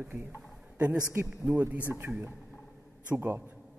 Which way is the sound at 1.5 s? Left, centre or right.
Right.